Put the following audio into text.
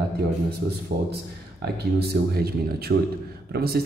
Bater olho nas suas fotos aqui no seu Redmi Note 8. Para vocês.